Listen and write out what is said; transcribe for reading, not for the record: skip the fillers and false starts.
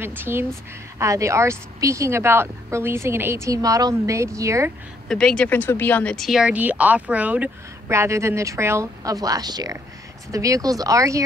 17s. They are speaking about releasing an 18 model mid-year. The big difference would be on the TRD off-road rather than the trail of last year. So the vehicles are here.